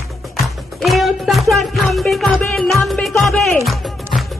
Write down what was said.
এ অত্যাচার থামবে কবে, নামবে কবে?